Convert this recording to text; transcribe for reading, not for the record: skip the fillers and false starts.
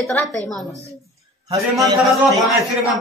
राहतंय माणूस. श्रीमंताला झोपा नाही, श्रीमंत.